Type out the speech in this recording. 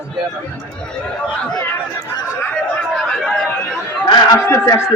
হ্যাঁ, আসতেছে আসতেছে।